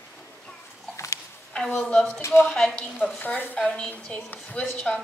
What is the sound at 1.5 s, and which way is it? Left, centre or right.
A woman's voice, centre.